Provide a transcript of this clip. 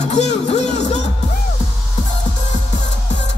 2, 3, let's go.